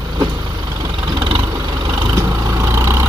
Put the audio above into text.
(no speech)